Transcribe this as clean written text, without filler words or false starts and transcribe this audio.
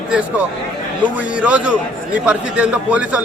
చేసుకో. నువ్వు ఈ రోజు నీ పరిస్థితి ఏందో పోలీసు.